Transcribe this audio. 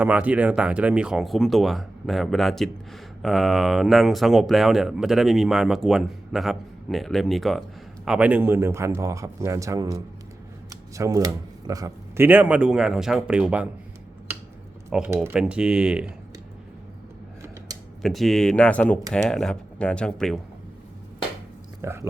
มาธิอะไรต่างๆ จะได้มีของคุ้มตัวนะครับเวลาจิต นั่งสงบแล้วเนี่ยมันจะได้ไม่มีมารมากวนนะครับเนี่ยเล่มนี้ก็เอาไป 11,000 พอครับ งานช่างเมืองนะครับ ทีเนี้ยมาดูงานของช่างปลิวบ้าง โอ้โห เป็นที่น่าสนุกแท้นะครับ งานช่างปลิว อ่ะ